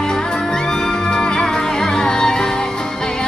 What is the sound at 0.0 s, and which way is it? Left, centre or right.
Music, left.